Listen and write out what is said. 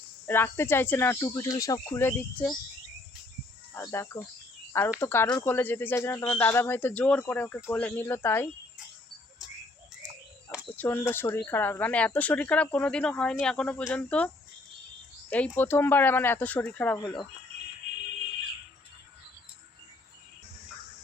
রাখতে চাইছে না, টুপি টুপি সব খুলে দিচ্ছে। আর দেখো, আর ও তো কারোর কোলে যেতে চাইছে না, তোমার দাদা ভাই তো জোর করে ওকে কোলে নিল। তাই প্রচণ্ড শরীর খারাপ, মানে এত শরীর খারাপ কোনোদিনও হয়নি এখনো পর্যন্ত, এই প্রথমবার মানে এত শরীর খারাপ হলো।